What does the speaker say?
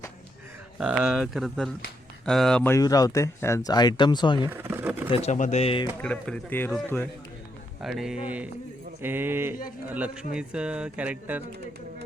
खरं तर मयूर रावते यांचं आयटम सॉन्ग आहे. त्याच्यामध्ये इकडे प्रीती आहे, ऋतू आहे आणि हे लक्ष्मीचं कॅरेक्टर.